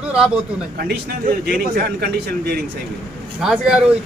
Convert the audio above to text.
రాబోతున్నాయి. Conditional జైనింగ్స్, unconditional జైనింగ్స్ అవి. రాజు గారు.